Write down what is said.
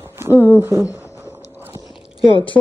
Ja,